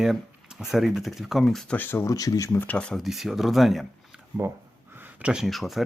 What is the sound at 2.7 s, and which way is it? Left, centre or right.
Speech, centre.